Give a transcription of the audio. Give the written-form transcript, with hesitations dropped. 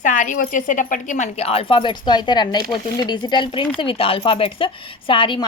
శారీ వచ్చేసేటప్పటికి మనకి ఆల్ఫాబెట్స్తో అయితే రన్ అయిపోతుంది. Digital prints with alphabets sari.